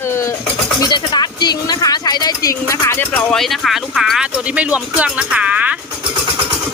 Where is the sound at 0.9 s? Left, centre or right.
Left.